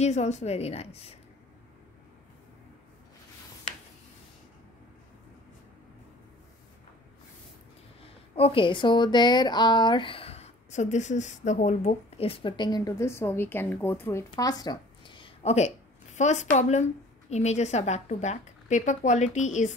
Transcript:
Is also very nice. Okay, so this is the whole book is fitting into this, so we can go through it faster. Okay, first problem, images are back to back. Paper quality is